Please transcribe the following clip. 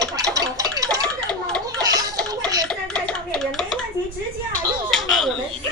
所有的毛发啊、头发也粘在上面也没问题，直接啊用上了我们。